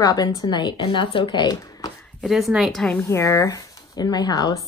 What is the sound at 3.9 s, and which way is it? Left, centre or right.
Speech, left.